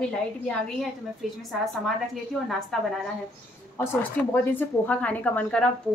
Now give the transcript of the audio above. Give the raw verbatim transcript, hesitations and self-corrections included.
Light भी आ गई है तो मैं फ्रिज में सारा सामान रख लेती हूँ और नाश्ता बनाना है। और सोचती हूँ बहुत दिन से पोहा खाने का मन करा।